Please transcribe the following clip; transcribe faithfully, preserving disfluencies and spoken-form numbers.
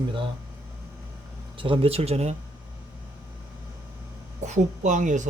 입니다. 제가 며칠 전에 쿠팡에서.